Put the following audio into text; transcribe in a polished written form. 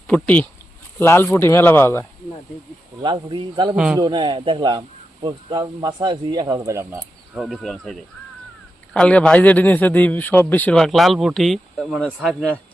পুটি, লাল পুটি মেলা পাওয়া যায়। লাল ফুটি জালে পড়ছিল না, দেখলাম মাছা এক হাজার পাইলাম না, গেছিলাম সাইডে। কালকে ভাই যেটি নিচে দিই সব বেশিরভাগ লাল পুটি। মানে সাইড না।